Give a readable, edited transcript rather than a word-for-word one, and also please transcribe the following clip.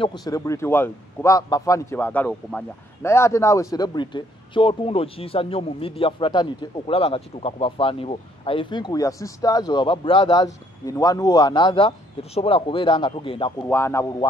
Ku celebrity world, kuba bafaani kye baagala okumanya, naye ate naawe celebrity kyotunda okiyisa nnyo mu media fraternity okulaba nga kituuka ku bafaani bo. I think we are sisters oba brothers in one way or another. Tetusobola kubeera nga tugenda kulwana bulwa.